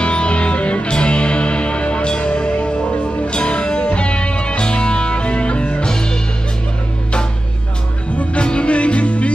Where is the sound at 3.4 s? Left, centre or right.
Left.